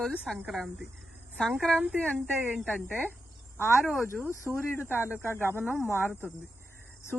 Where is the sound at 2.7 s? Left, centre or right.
Left.